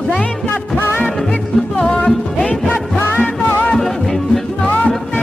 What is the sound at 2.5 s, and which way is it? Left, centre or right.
Music, left.